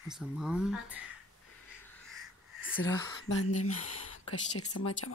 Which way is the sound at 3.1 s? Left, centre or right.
Left.